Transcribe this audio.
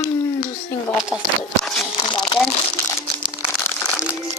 주스인 것 같았어요. 제 생각엔.